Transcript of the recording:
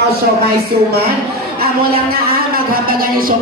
Siomai suman. Amo lang na maghambagan.